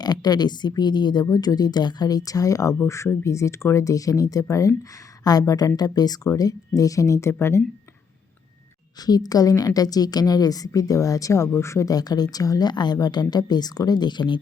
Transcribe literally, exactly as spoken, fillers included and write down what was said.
একটা রেসিপি দিয়ে দেবো, যদি দেখার ইচ্ছা হয় অবশ্যই ভিজিট করে দেখে নিতে পারেন, আই বাটনটা প্রেস করে দেখে নিতে পারেন। শীতকালীন একটা চিকেনের রেসিপি দেওয়া আছে, অবশ্যই দেখার ইচ্ছা হলে আই বাটনটা প্রেস করে দেখে নিতে।